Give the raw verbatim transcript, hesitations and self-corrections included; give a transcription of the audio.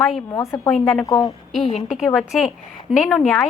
అమ్మాయి మోసపోయిందనుకో, ఈ ఇంటికి వచ్చి నేను న్యాయం.